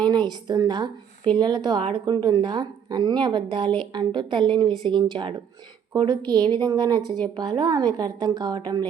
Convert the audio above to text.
ఇస్తుందా? పిల్లలతో ఆడుకుంటుందా? అన్నీ అబద్ధాలే అంటూ తల్లిని విసిగించాడు. కొడుక్కి ఏ విధంగా నచ్చజెప్పాలో ఆమెకు అర్థం కావటం లేదు.